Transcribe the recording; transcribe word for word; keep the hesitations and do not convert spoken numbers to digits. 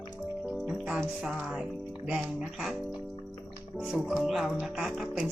น้ำตาลทรายแดงนะคะ สูตรของเรานะคะก็เป็น